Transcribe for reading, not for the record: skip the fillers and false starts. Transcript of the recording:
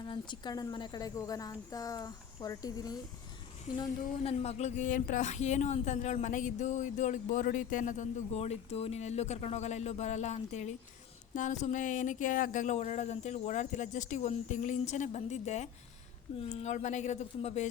ನನ್ನ ಚಿಕ್ಕಣ್ಣನ ಮನೆ ಕಡೆಗೆ ಹೋಗೋಣ ಅಂತ ಹೊರಟಿದ್ದೀನಿ. ಇನ್ನೊಂದು ನನ್ನ ಮಗಳಿಗೆ ಏನು ಅಂತಂದರೆ, ಅವಳು ಮನೆಗಿದ್ದು ಇದ್ದು ಅವಳಿಗೆ ಬೋರ್ ಹೊಡೆಯುತ್ತೆ ಅನ್ನೋದೊಂದು ಗೋಳಿತ್ತು. ನೀನು ಎಲ್ಲೂ ಕರ್ಕೊಂಡು ಹೋಗಲ್ಲ, ಎಲ್ಲೂ ಬರಲ್ಲ ಅಂತೇಳಿ. ನಾನು ಸುಮ್ಮನೆ ಏನಕ್ಕೆ ಆಗಾಗ್ಲೇ ಓಡಾಡೋದು ಅಂತೇಳಿ ಓಡಾಡ್ತಿಲ್ಲ. ಜಸ್ಟ್ ಈಗ ಒಂದು ತಿಂಗ್ಳು ಇಂಚೆನೇ ಬಂದಿದ್ದೆ. ಅವಳು ಮನೆಗಿರೋದಕ್ಕೆ ತುಂಬ.